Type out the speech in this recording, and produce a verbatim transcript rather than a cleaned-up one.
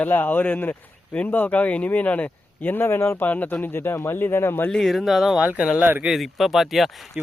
அவர் வந்து வெண்பாவுக்காக இனிமேல் நான் என்ன வேணாலும் பண்ண துணிஞ்சிட்டேன், மல்லி தானே, மல்லி இருந்தால் தான் வாழ்க்கை நல்லா இருக்குது. இது இப்போ பார்த்தியா?